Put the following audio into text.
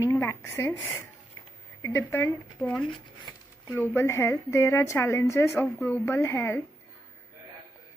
Vaccines. It depends upon global health. There are challenges of global health.